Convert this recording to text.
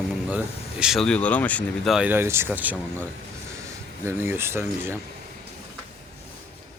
Bunları eş alıyorlar ama şimdi bir daha ayrı ayrı çıkartacağım onları. Birini göstermeyeceğim.